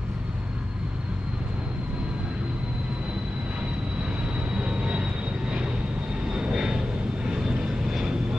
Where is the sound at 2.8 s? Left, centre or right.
Right.